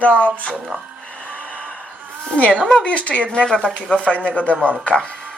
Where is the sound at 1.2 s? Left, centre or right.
Left.